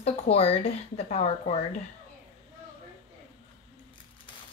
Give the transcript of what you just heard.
The cord, the power cord.